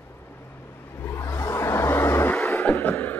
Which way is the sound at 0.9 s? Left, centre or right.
Left.